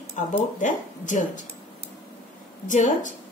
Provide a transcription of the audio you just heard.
About the judge. Judge.